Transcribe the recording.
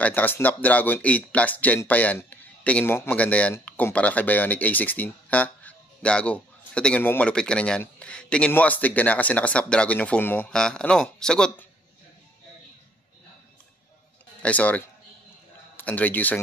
Kahit naka Snapdragon 8 Plus Gen pa yan, tingin mo maganda yan kumpara kay Bionic A16, ha? Gago. Sa tingin mo malupit ka na niyan? Tingin mo astig ka na kasi naka Snapdragon yung phone mo, ha? Ano? Sagot. Ay, sorry. Android user.